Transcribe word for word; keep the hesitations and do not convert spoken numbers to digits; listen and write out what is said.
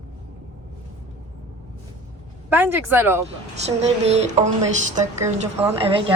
Bence güzel oldu. Şimdi bir on beş dakika önce falan eve geldim.